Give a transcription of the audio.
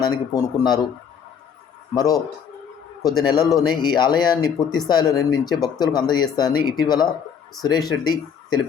పూనుకున్నారు. మరో కొద్ది నెలల్లోనే ఈ ఆలయాన్ని పూర్తిస్థాయిలో నిర్మించి భక్తులకు అందజేస్తానని ఇటీవల సురేష్ రెడ్డి తెలిపారు.